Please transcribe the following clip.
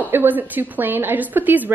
It wasn't too plain. I just put these